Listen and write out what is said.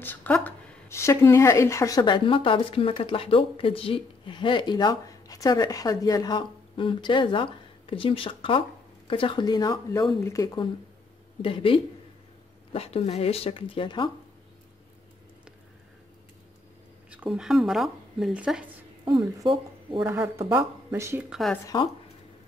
تشقق. الشكل النهائي للحرشه بعد ما طابت كما كتلاحظوا كتجي هائلة، حتى الرائحة ديالها ممتازة، كتجي مشقة، كتاخذ لينا لون اللي كيكون ذهبي. لاحظوا معايا الشكل ديالها، تكون محمرة من التحت ومن الفوق، وراها رطبه ماشي قاصحة.